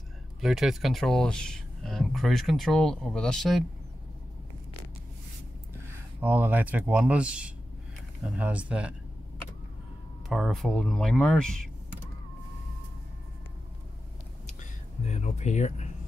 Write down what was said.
Bluetooth controls and cruise control over this side. All electric windows, and has the power folding wing mirrors. And then up here.